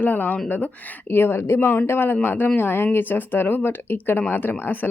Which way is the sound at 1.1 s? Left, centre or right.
Left.